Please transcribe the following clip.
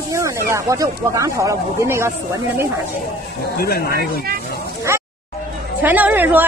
行，那个我刚掏了5斤，那个缩，你没法吃。随便拿一个。哎，全都是说。